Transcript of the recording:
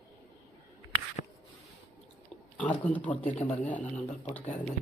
ஆர்க்கு வந்து பொருத்திருக்கேன் பாருங்கள். நான் நம்பர் போட்டிருக்கேன். அது மாதிரி.